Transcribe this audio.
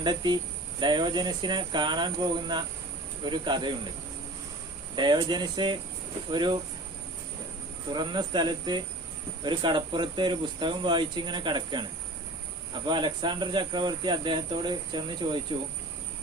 കണ്ടെത്തി ഡയോജനസിനെ കാണാൻ പോകുന്ന ഒരു കഥയുണ്ട്. ഡയോജനസ് ഒരു തുറന്ന സ്ഥലത്ത് ഒരു കടപ്പുറത്ത് ഒരു പുസ്തകം വായിച്ചിങ്ങനെ കിടക്കുകയാണ്. അപ്പോൾ അലക്സാണ്ടർ ചക്രവർത്തി അദ്ദേഹത്തോട് ചെന്ന് ചോദിച്ചു,